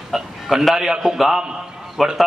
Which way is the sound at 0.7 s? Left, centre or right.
Right.